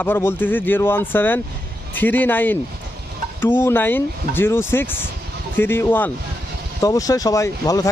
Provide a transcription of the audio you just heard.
আবার বলতেছি 01739290631। তো অবশ্যই সবাই ভালো থাকবেন।